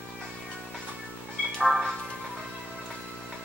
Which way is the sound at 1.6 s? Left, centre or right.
Centre.